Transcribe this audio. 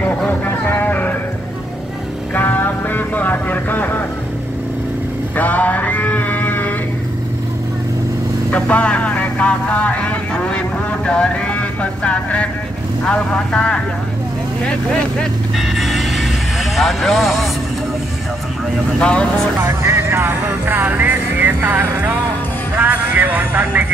Geser, kami menghadirkan dari depan PKK ibu-ibu dari pesantren Al-Fatah. Aduh, mau ade damel tralis nggih Tarno lan nggih wonten niki.